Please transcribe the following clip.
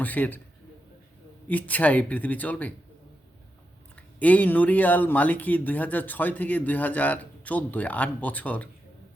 মানুষের ইচ্ছা এই পৃথিবী চলবে? এই নুরি আল মালিকি 2006 থেকে 2014, 8 বছর।